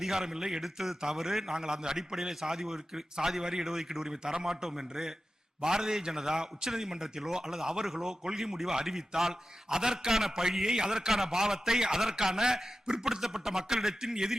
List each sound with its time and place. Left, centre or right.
0.0 s a man's voice: centre